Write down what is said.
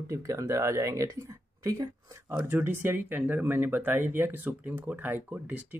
के अंदर आ जाएंगे, ठीक है, ठीक है। और जुडिशियरी के अंदर मैंने बता ही दिया कि supreme court, high court, district।